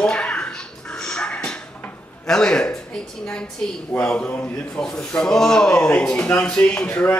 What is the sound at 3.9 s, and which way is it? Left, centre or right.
Speech, centre.